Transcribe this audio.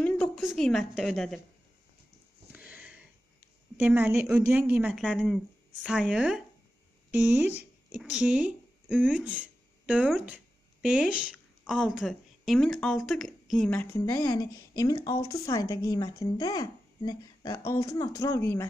Emin 9 qiymətdə ödədi. Deməli, ödəyən qiymətlərin sayı 1, 2, 3, 4, 5, 6. Emin 6 qiymətində, yəni Emin 6 sayda qiymətində, yəni 6 natural qiymətində.